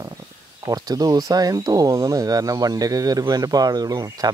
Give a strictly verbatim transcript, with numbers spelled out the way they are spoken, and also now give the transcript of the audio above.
കുറച്ച് ദിവസമായെന്ന് തോന്നണ്, കാരണം വണ്ടിയൊക്കെ കയറിപ്പോയതിന്റെ പാടുകളും.